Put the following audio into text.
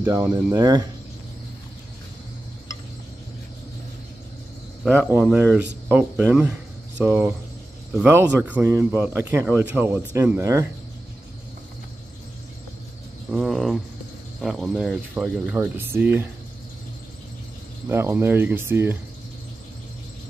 Down in there. That one there is open, so the valves are clean, but I can't really tell what's in there. That one there, it's probably gonna be hard to see. That one there, you can see.